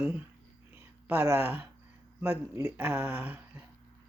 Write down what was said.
Para mag